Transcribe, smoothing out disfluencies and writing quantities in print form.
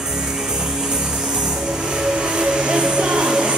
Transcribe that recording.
The song.